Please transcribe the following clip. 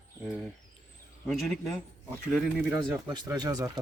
Öncelikle akülerini biraz yaklaştıracağız arkadaşlar.